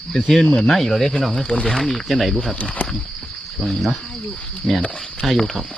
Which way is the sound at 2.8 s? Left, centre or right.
Left.